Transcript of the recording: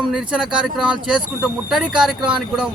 నిరసన కార్యక్రమాలు చేసుకుంటూ ముట్టడి కార్యక్రమానికి కూడా.